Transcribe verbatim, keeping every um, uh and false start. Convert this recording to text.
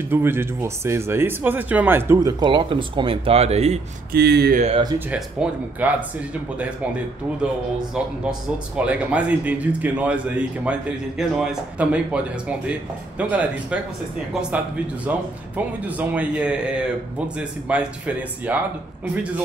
Dúvida de vocês aí. Se vocês tiverem mais dúvida, coloca nos comentários aí que a gente responde um bocado. Se a gente não puder responder tudo, os nossos outros colegas mais entendidos que nós aí, que é mais inteligente que nós, também pode responder. Então, galerinha, espero que vocês tenham gostado do videozão. Foi um videozão aí, é, é, vamos dizer assim, mais diferenciado. Um videozão.